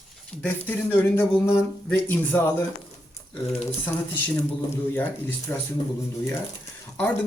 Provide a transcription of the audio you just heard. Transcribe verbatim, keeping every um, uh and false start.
Defterin de önünde bulunan ve imzalı e, sanat işinin bulunduğu yer, illüstrasyonun bulunduğu yer. Ardından